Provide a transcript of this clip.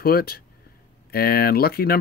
Put, and lucky number.